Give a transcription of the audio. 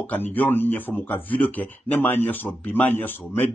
Ka nin yɔrɔ ninnu ɲɛfɔ mɔgɔ ka vidéo kɛ, ne m'a ɲɛ sɔrɔ bi, m'a ɲɛ sɔrɔ, mais.